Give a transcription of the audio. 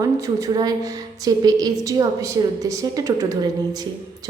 চুঁচুড়ায় চেপে এসডিও অফিসের উদ্দেশ্যে একটা টোটো ধরে নিয়েছি।